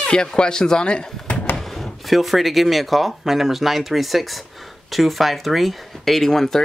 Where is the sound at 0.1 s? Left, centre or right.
Centre.